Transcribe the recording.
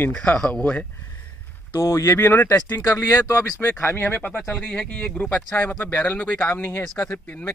इनका वो है। तो ये भी इन्होंने टेस्टिंग कर ली है। तो अब इसमें खामी हमें पता चल गई है कि ये ग्रुप अच्छा है, मतलब बैरल में कोई काम नहीं है इसका, सिर्फ पिन में।